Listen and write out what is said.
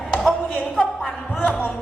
องค์หญิงก็ปั่นเพื่อผม